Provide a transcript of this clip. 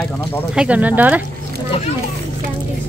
Hay còn nó đó đấy.